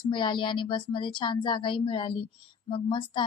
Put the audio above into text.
मिळाली आणि बसमध्ये छान जागाही मिळाली. मग मस्त.